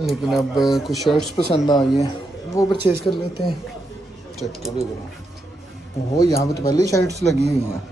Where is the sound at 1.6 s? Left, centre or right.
Centre.